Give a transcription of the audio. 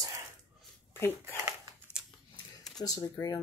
Pink. This will be great on.